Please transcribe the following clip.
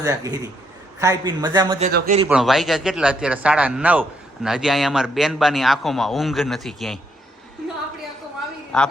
મજા કરી, ખાઈ પીને મજા મજા તો કરી, પણ વાગ્યા કેટલા અત્યારે? 9:30 અને હજી અહીંયા અમારા બેનબાની આંખોમાં ઊંઘ નથી ક્યાંય. આપણી આંખોમાં આવી. આ.